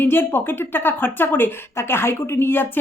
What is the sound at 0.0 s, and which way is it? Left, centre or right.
Speech, left.